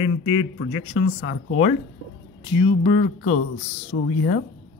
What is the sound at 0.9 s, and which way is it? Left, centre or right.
Speech, left.